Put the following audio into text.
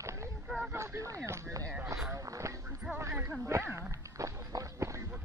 What are you girls all doing over there? That's how we're gonna come down.